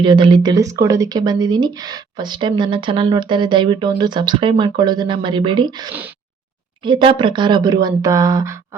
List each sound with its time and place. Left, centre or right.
0.0 s speech: centre